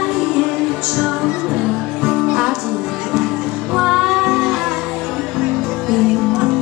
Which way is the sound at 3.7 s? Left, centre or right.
Centre.